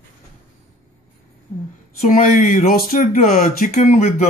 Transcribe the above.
So my roasted chicken with